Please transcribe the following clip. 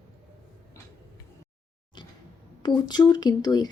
প্রচুর কিন্তু।